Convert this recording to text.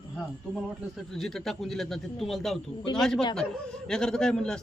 हा, तुम्हाला वाटलं असतं तर जिथं टाकून दिल्यात ना ते तुम्हाला धावतो, पण अजिबात नाही. याकरता काय म्हणलं.